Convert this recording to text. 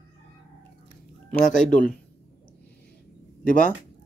Mga kaidol. Di ba?